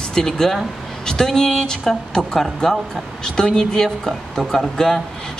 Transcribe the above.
Стельга. Что не речка, то каргалка, что не девка, то карга.